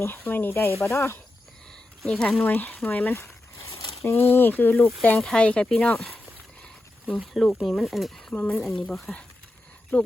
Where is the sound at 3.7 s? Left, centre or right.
Left.